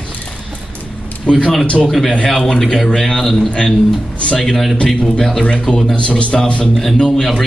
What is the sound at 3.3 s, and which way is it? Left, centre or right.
Speech, left.